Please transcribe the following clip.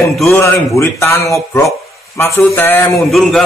Mundur ning buritan ngobrok. Maksudnya mundur enggak?